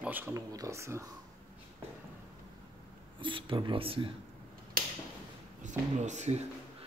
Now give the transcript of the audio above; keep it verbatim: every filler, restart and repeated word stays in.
Başkanlık odası. Süper burası. Burası.